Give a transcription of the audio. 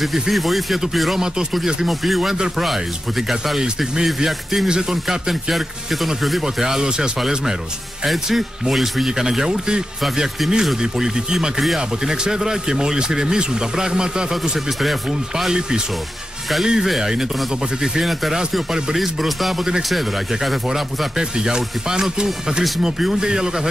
Ζητηθεί η βοήθεια του πληρώματος του διαστημοπλοίου Enterprise, που την κατάλληλη στιγμή διακτίνιζε τον Captain Kirk και τον οποιοδήποτε άλλο σε ασφαλές μέρος. Έτσι, μόλις φύγει κανένα γιαούρτι, θα διακτηνίζονται οι πολιτικοί μακριά από την εξέδρα και μόλις ηρεμήσουν τα πράγματα θα τους επιστρέφουν πάλι πίσω. Καλή ιδέα είναι το να τοποθετηθεί ένα τεράστιο παρμπρίζ μπροστά από την εξέδρα και κάθε φορά που θα πέφτει γιαούρτι πάνω του θα χρησιμοποιούνται οι αλλοκαθαριστές.